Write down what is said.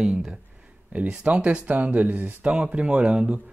Ainda. Eles estão testando, eles estão aprimorando.